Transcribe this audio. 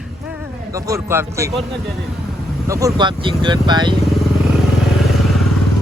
ก็พูดความจริง ไปกดเงินเดี๋ยวนี้ ก็พูดความจริงเกินไป